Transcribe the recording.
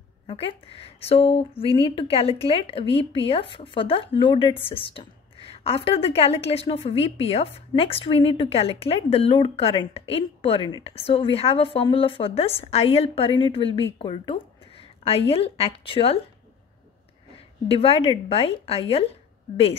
Okay, so we need to calculate VPF for the loaded system. After the calculation of VPF, next we need to calculate the load current in per unit. So we have a formula for this. IL per unit will be equal to IL actual divided by IL base.